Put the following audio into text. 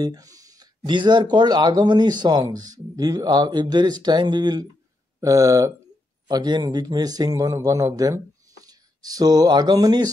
These are called Agamani songs. If there is time, we will again we may sing one of them. So Agamani